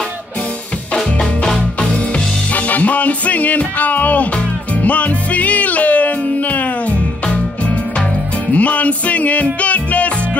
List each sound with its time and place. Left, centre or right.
2.5 s music: left
8.5 s music: left